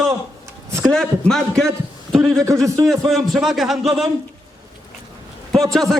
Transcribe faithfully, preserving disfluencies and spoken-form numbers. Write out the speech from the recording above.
Sklep, market, który wykorzystuje swoją przewagę handlową po czasach.